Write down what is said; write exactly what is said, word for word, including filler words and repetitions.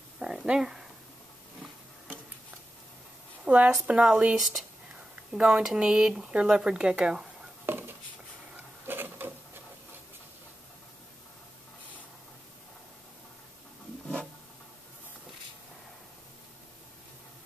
Right there. Last but not least, you're going to need your leopard gecko.